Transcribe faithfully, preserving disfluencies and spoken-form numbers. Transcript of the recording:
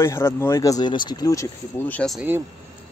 Родной газелевский ключик. И буду сейчас им.